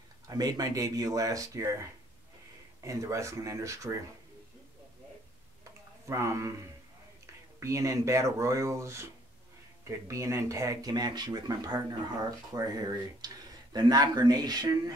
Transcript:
I made my debut last year in the wrestling industry from being in Battle Royals to being in tag team action with my partner Hardcore Harry, the Knocker Nation.